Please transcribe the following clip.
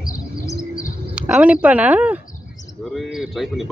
அவன் நிப்பானா? ஒரு ட்ரை பண்ணி.